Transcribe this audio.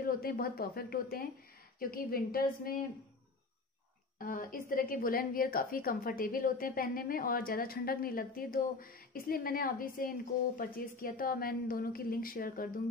होते हैं, बहुत परफेक्ट होते हैं, क्योंकि विंटर्स में इस तरह के वुलन वियर काफ़ी कंफर्टेबल होते हैं पहनने में और ज़्यादा ठंडक नहीं लगती, तो इसलिए मैंने अभी से इनको परचेज़ किया था और मैं इन दोनों की लिंक शेयर कर दूँगी।